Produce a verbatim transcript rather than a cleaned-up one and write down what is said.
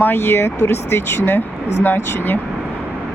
Має туристичне значення.